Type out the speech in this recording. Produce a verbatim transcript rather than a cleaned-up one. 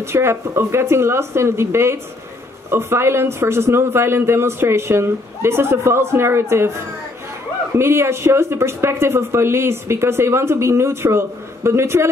Trap of getting lost in a debate of violent versus non-violent demonstration. This is a false narrative. Media shows the perspective of police because they want to be neutral, but neutrality.